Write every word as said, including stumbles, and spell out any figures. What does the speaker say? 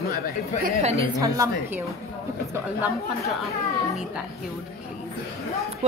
Pippa needs her lump healed. Pippa's got a lump under her arm. We need that healed, please.